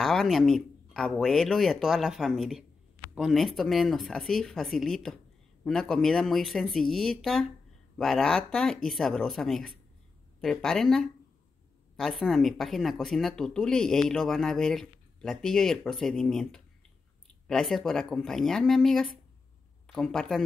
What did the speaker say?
Y a mi abuelo y a toda la familia. Con esto, mírenos, así facilito. Una comida muy sencillita, barata y sabrosa, amigas. Prepárenla. Pasan a mi página Cocina Tutuli y ahí lo van a ver el platillo y el procedimiento. Gracias por acompañarme, amigas. Compartan.